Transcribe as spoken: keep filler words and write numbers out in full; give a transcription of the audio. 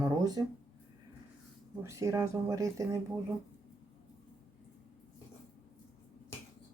Морозю, бо всі разом варити не буду.